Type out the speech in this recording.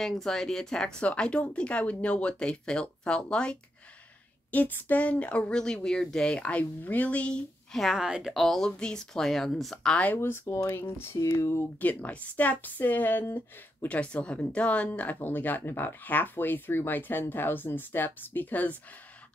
Anxiety attack, so I don't think I would know what they felt like. It's been a really weird day. I really had all of these plans. I was going to get my steps in, which I still haven't done. I've only gotten about halfway through my 10,000 steps because